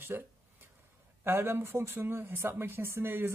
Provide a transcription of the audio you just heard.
Eğer ben bu fonksiyonu hesap makinesine